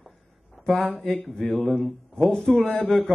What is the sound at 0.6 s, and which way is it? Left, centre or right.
A man's voice, centre.